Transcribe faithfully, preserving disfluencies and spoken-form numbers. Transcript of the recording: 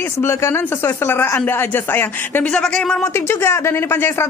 Sebelah kanan sesuai selera Anda aja sayang. Dan bisa pakai Marmotif juga. Dan ini panjang seratus.